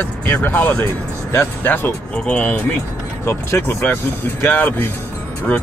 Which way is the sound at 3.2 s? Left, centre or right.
Left.